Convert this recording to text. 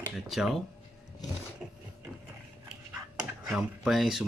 Kacau sampai semua.